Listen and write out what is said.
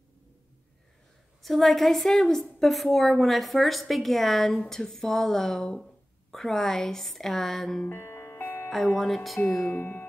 So like I said, it was before, when I first began to follow Christ and I wanted to